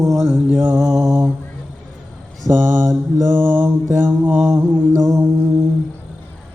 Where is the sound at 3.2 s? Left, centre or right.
Centre.